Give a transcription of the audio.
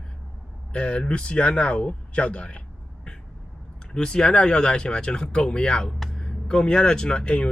အဲလူစီယာနာကိုရောက်သွားတယ်လူစီယာနာရောက်သွားတဲ့အချိန်မှာကျွန်တော်ကုန်မရဘူး။ကုန်မရတော့ကျွန်တော်အိမ်ကို